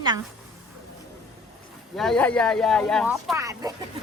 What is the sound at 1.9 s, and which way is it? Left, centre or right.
Speech, centre.